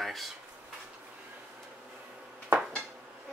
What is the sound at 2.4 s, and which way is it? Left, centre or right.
Dishes, right.